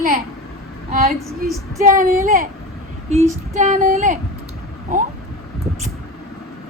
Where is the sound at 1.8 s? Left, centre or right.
Right.